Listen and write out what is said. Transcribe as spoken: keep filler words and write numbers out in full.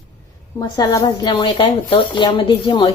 मसाला भाजल्यामुळे काय होतं, यामध्ये जे.